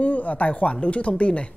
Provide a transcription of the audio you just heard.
Tài khoản lưu trữ thông tin này.